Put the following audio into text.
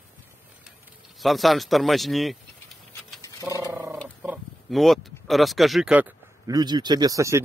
Сан Саныч, тормозни. Ну вот, расскажи, как люди у тебя с соседнего.